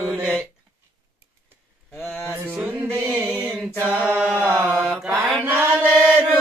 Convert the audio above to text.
सुन्दिन्छ। कानाले।